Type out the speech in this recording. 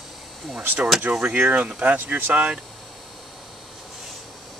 More storage over here on the passenger side.